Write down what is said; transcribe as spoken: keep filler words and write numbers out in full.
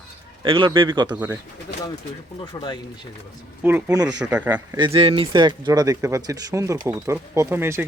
এগুলোর বেবি কত করে? এটার দাম একটু বেশি, পনেরোশো টাকা ইংলিশে যে পাচ্ছি। পনেরোশো টাকা। এই যে নিচে এক জোড়া দেখতে পাচ্ছি, এটা সুন্দর কবুতর। প্রথমে এসে।